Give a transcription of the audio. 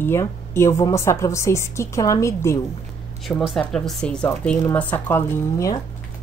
E eu vou mostrar pra vocês o que que ela me deu. Deixa eu mostrar pra vocês, ó. Veio numa sacolinha.